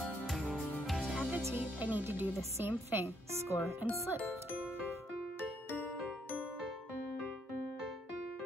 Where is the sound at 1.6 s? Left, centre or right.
Right.